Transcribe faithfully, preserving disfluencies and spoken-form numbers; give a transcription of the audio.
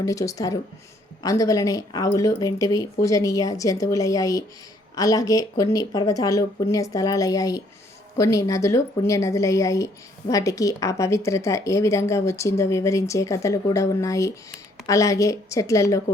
చూస్తారు. అందువలనే ఆవులు వంటివి పూజనీయ జంతువులయ్యాయి. అలాగే కొన్ని పర్వతాలు పుణ్యస్థలాలయ్యాయి. కొన్ని నదులు పుణ్య నదులయ్యాయి. వాటికి ఆ పవిత్రత ఏ విధంగా వచ్చిందో వివరించే కథలు కూడా ఉన్నాయి. అలాగే చెట్లల్లో.